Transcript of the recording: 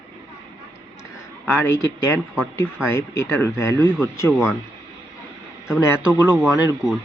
আর এই যে tan 45, এটার ভ্যালুই হচ্ছে 1, তার মানে এতগুলো ওয়ানের গুণ।